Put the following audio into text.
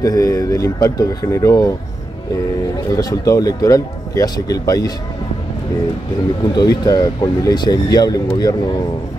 Del impacto que generó el resultado electoral, que hace que el país, desde mi punto de vista, con Milei sea inviable un gobierno.